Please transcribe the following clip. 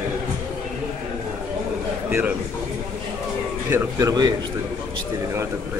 Впервые, что 4-0 так.